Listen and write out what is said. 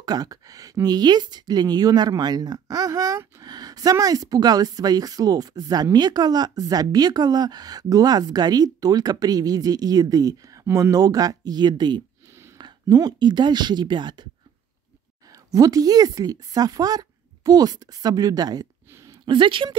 Как? Не есть для нее нормально. Ага. Сама испугалась своих слов. Замекала, забекала, глаз горит только при виде еды. Много еды. Ну и дальше, ребят. Вот если Сафар пост соблюдает, зачем ты